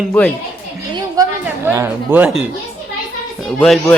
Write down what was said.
બોલ. એવું ગમે તે બોલ. હા, બોલ બોલ બોલ.